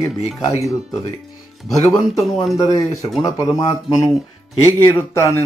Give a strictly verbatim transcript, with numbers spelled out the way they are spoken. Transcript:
ಬೇಕಾಗಿರುತ್ತದೆ. ಭಗವಂತನು ಅಂದರೆ ಸಗುಣ ಪರಮಾತ್ಮನು ಹೇಗೆ ಇರುತ್ತಾನೆ?